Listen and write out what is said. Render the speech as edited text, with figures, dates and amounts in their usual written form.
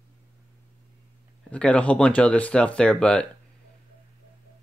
It's got a whole bunch of other stuff there, but